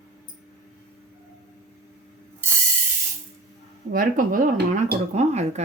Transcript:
வறுக்கும்போது ஒரு மணம் கொடுக்கும், அதுக்காக.